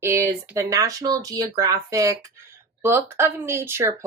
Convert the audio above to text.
is the National Geographic Book of Nature.